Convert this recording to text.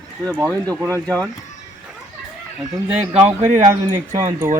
तुझा भाऊ आहे ना तो कोणाला चव्हाण, आणि तुमचा एक गावकरी अजून एक चव्हाण तो.